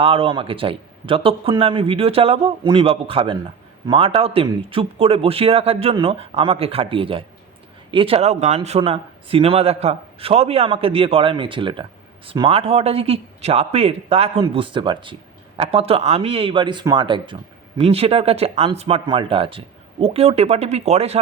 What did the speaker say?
আরও আমাকে চাই। যতক্ষণ না আমি ভিডিও চালাবো উনি বাপু খাবেন না। মাটাও তেমনি চুপ করে বসিয়ে রাখার জন্য আমাকে খাটিয়ে যায়। এছাড়াও গান শোনা, সিনেমা দেখা সবই আমাকে দিয়ে করায় মেয়ে ছেলেটা। স্মার্ট হওয়াটা যে কি চাপের তা এখন বুঝতে পারছি। একমাত্র আমি এই বাড়ি স্মার্ট একজন, মিনসেটার কাছে আনস্মার্ট মালটা আছে, ওকেও টেপাটেপি করে।